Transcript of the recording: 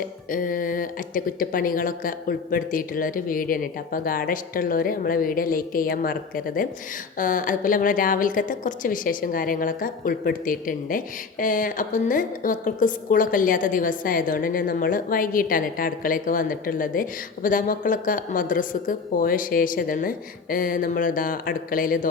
അറ്റകുറ്റപ്പണികളൊക്കെ ഉൾപ്പെടുത്തിയിട്ടുള്ളൊരു video ആണ് കേട്ടോ. അപ്പോൾ ഗാർഡൻ ഇഷ്ടമുള്ളവർ നമ്മളെ വീഡിയോ ലൈക്ക് ചെയ്യാൻ മറക്കരുത്. അതുപോലെ നമ്മളെ രാവിലത്തെ കുറച്ച് വിശേഷം കാര്യങ്ങളൊക്കെ ഉൾപ്പെടുത്തിയിട്ടുണ്ട്. അപ്പോൾ ഇന്ന് മക്കൾക്ക് സ്കൂളൊക്കെ ഇല്ലാത്ത ദിവസമായതുകൊണ്ട് തന്നെ നമ്മൾ വൈകിട്ടാണ് കേട്ടോ അടുക്കളയൊക്കെ വന്നിട്ടുള്ളത്. അപ്പോൾ ഇതാ മക്കളൊക്കെ മദ്രസക്ക് പോയ ശേഷം ഇതാണ് നമ്മളിതാ അടുക്കളയിൽ.